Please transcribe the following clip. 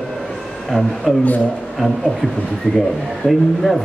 And owner and occupant of the garden. They never.